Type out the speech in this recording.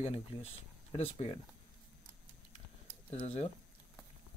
Nucleus. It is paired. This is your.